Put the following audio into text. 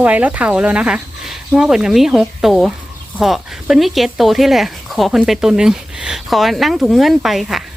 ไว้แล้วเฒ่าแล้วนะคะ งัวเพิ่นก็มีหกโต ขอเพิ่นมีเจ็ดโตที่แหละ ขอเพิ่นไปตัวหนึ่ง ขอนั่งถุงเงินไปค่ะ